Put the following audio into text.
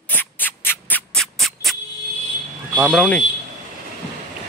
Kamrao ni.